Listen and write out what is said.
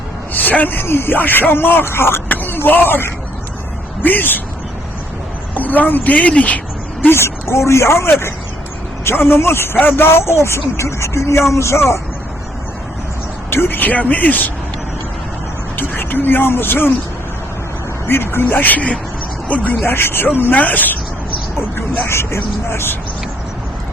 Sənin yaşamaq haqqın var. Biz quran deyilik, biz qoruyanıq. Canımız fəda olsun Türk dünyamıza. Türkiyəmiz Türk dünyamızın bir günəşi, o günəş sönməz, o günəş enməz.